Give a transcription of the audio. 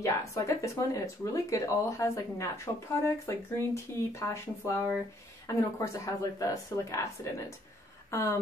Yeah, so I got this one and it's really good. It all has like natural products like green tea, passion flower, and then of course it has like the salicylic acid in it.